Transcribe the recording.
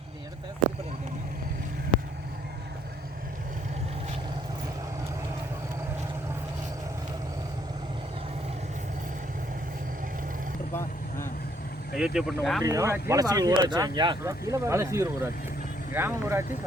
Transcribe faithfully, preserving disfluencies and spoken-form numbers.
இந்த இடத்த இது பண்ணியிருக்காங்க. அயோத்தியாப்பட்டினம் ஒன்றியம் வலசையூர் ஊராட்சி ஐயா. வலசையூர் ஊராட்சி. கிராம ஊராட்சி.